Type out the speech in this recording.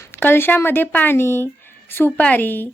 कलशामध्ये पाणी, सुपारी.